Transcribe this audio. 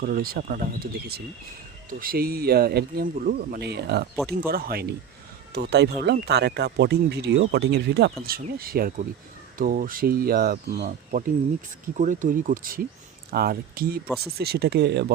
করা রয়েছে, আপনারা হয়তো দেখেছেন। তো সেই অ্যাডেনিয়ামগুলো মানে পটিং করা হয়নি, তো তাই ভাবলাম তার একটা পটিংয়ের ভিডিও আপনাদের সঙ্গে শেয়ার করি। তো সেই পটিং মিক্স কী করে তৈরি করছি আর কি প্রসেসে সেটাকে।